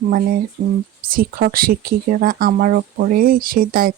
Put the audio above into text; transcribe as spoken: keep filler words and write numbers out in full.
মানে শিক্ষক শিক্ষিকারা আমার ওপরে সেই দায়িত্ব।